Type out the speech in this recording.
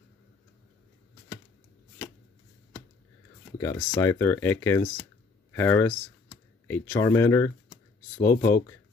We got a Scyther, Ekans, Paris, a Charmander, Slowpoke,